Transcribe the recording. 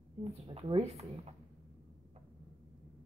These are greasy.